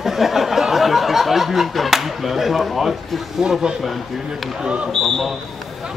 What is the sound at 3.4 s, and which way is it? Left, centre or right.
Speech, centre.